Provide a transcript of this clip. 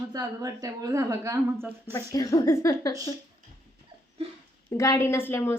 आज बट्ट्याबोळ झाला कामाचा. बट्ट्या गाडी नसल्यामुळे.